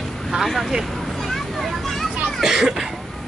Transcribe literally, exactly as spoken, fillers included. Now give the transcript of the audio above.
好，上去。